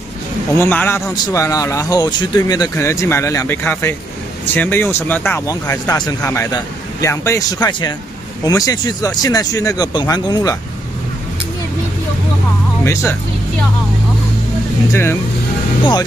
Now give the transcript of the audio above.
我们麻辣烫吃完了，然后去对面的肯德基买了2杯咖啡，前辈用什么大王卡还是大神卡买的？2杯10块钱。我们现在去那个本环公路了。今天天气又不好。没事。睡觉。你这人不好。